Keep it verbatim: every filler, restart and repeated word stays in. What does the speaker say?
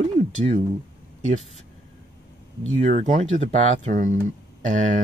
What do you do if you're going to the bathroom and